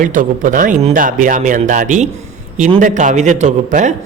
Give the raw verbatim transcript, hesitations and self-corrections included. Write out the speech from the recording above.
தொகுப்பு தான் இந்த அபிராமி அந்தாதி. இந்த கவிதை தொகுப்பை.